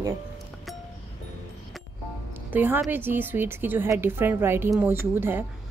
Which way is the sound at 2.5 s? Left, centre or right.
Centre.